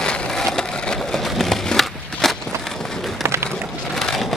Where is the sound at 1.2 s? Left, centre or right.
Centre.